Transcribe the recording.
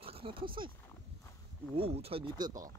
看看晒，哦，菜你得到。